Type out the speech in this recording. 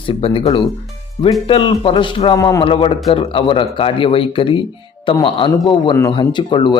ಸಿಬ್ಬಂದಿಗಳು ವಿಠ್ಠಲ್ ಪರಶುರಾಮ ಮಲವಡ್ಕರ್ ಅವರ ಕಾರ್ಯವೈಖರಿ, ತಮ್ಮ ಅನುಭವವನ್ನು ಹಂಚಿಕೊಳ್ಳುವ.